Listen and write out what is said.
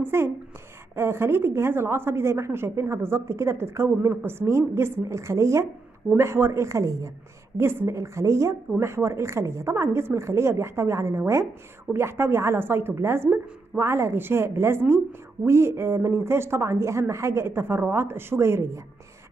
الإنسان. خلية الجهاز العصبي زي ما إحنا شايفينها بالظبط كده بتتكون من قسمين: جسم الخلية ومحور الخلية. جسم الخلية ومحور الخلية. طبعا جسم الخلية بيحتوي على نواة، وبيحتوي على سيتوبلازم، وعلى غشاء بلازمي، وما ننساش طبعا دي أهم حاجة التفرعات الشجيرية.